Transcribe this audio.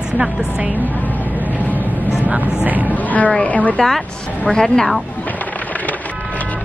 It's not the same. It's not the same. All right, and with that, we're heading out.